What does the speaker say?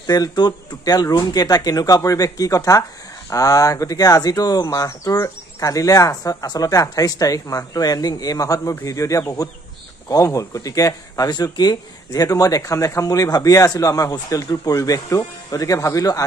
হোষ্টেলটোত টোটেল room কেইটা, কেনেকুৱা পৰিৱেশ, কি কথা। গতিকে আজিতো মাহটোৰ কালিলে আচলতে 28 তাৰিখ, মাহটোৰ এণ্ডিং। এই মাহত মোৰ ভিডিঅ' দিয়া বহুত কম হ'ল। গতিকে ভাবিছো কি, যিহেতু মই দেখাম দেখাম বুলি ভাবিয়ে আছিলো আমাৰ হোষ্টেলটোৰ পৰিৱেশটো, গতিকে ভাবিলো।